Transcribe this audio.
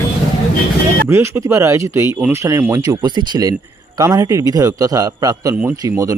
বৃহস্পতিবার আয়োজিত এই অনুষ্ঠানের মঞ্চে উপস্থিত ছিলেন কামারহাটির বিধায়ক তথা প্রাক্তন মন্ত্রী মদন।